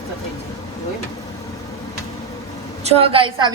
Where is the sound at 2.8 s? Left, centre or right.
Right.